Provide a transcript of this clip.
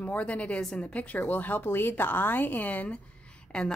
More than it is in the picture. It will help lead the eye in and the